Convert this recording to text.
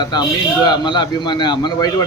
आता आम्ही हिंदू आहे, आम्हाला अभिमान आहे, आम्हाला वाईट.